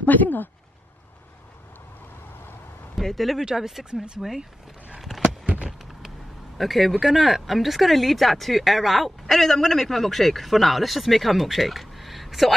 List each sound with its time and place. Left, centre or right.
0.0 s speech: left
3.0 s a man's voice: centre
3.4 s speech: centre
3.9 s speech: right
4.2 s speech: centre
6.6 s a man's voice: centre
7.0 s a man's voice: centre